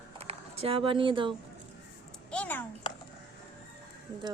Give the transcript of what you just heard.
চা বানিয়ে দাও। এই নাও। দাও।